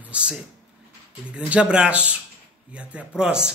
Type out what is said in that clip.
Você. Aquele grande abraço e até a próxima.